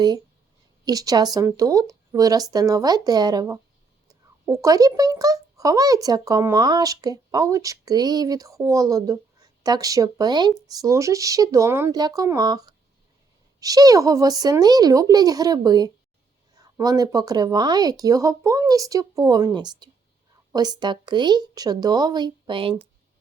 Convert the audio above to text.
І з часом тут виросте нове дерево. У корі пенька ховаються комашки, павучки від холоду, так що пень служить ще домом для комах. Ще його восени люблять гриби. Вони покривають його повністю-повністю. Ось такий чудовий пень.